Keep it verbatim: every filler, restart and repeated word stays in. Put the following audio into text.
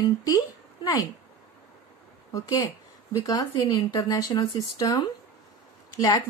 Ninety-nine. Okay, because in international system lakh.